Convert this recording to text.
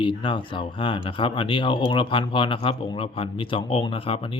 หน้าเสาห้านะครับ อันนี้เอาองค์ละพันพอนะครับ องค์ละพันมีสององค์นะครับ อันนี้